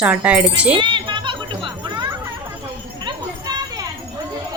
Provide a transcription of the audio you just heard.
Start ஆகிடுச்சு.